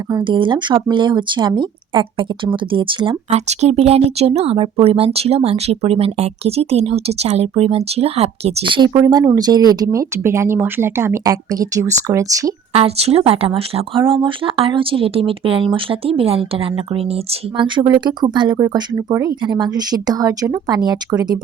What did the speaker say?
এখন দিয়ে দিলাম। সব মিলিয়ে হচ্ছে আমি এক প্যাকেটের মতো দিয়েছিলাম। আজকের বিরিয়ানির জন্য আমার পরিমাণ ছিল মাংসের পরিমাণ 1 কেজি, দেন হচ্ছে চালের পরিমাণ ছিল হাফ কেজি। সেই পরিমাণ অনুযায়ী রেডিমেড বিরিয়ানি মশলাটা আমি এক প্যাকেট ইউজ করেছি। আর ছিল বাটা মশলা, ঘরোয়া মশলা আর হচ্ছে রেডিমেড বিরিয়ানি মশলাতেই বিরিয়ানিটা রান্না করে নিয়েছি। মাংসগুলোকে খুব ভালো করে কষানোর পরে এখানে মাংস সিদ্ধ হওয়ার জন্য পানি অ্যাড করে দিব।